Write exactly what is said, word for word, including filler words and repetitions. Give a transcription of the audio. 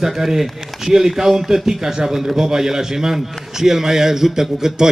Care și el e ca un tătic așa pentru Boba de la Șiman și el mai ajută cu cât poate.